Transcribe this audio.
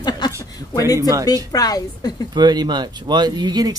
When it's a big price. Pretty much. Well, you get